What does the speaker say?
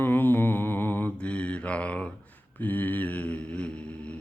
মদিরা পিয়ে।